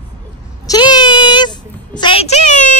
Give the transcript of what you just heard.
Cheese! Say cheese!